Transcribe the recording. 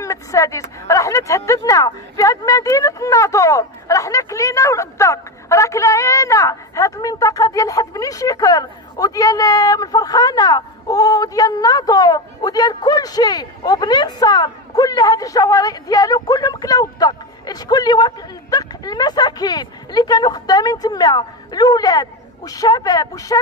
السادس. راه حنا تهددنا في هاد مدينة الناظور، راه حنا كلينا الدق، راه كلاينا هاد المنطقة ديال حد بني شيكر وديال الفرخانه وديال الناظور وديال كل شيء وبني نصار، كل هاد الجواري ديالو كلهم كلاو الدق. شكون اللي واكل الدق؟ المساكين اللي كانوا خدامين تما، الأولاد والشباب.